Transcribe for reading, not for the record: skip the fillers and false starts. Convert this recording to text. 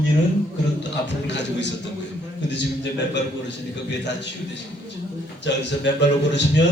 그런 아픔을 가지고 있었던 거예요. 근데 지금 이제 맨발로 걸으시니까 그게 다 치유되신 거죠. 자, 그래서 맨발로 걸으시면.